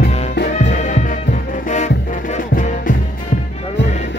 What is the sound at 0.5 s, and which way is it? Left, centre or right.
Music, left.